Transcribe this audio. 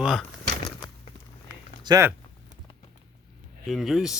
Sir. Yun guys.